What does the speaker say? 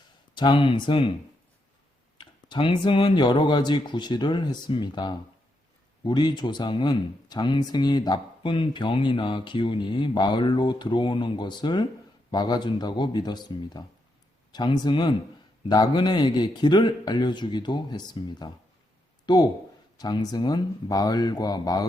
장승. 장승은 여러 가지 구실을 했습니다. 우리 조상은 장승이 나쁜 병이나 기운이 마을로 들어오는 것을 막아준다고 믿었습니다. 장승은 나그네에게 길을 알려주기도 했습니다. 또 장승은 마을과 마을